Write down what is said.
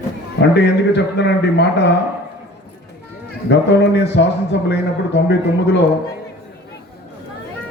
అంటే ఎందుకు చెప్తున్నానంటే ఈ మాట, గతంలో నేను శాసనసభలో అయినప్పుడు 99లో.